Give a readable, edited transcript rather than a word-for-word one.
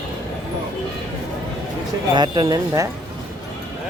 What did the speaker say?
ভাইটা নেন ভাই।